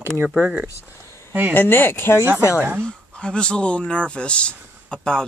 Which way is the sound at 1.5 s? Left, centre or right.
Left.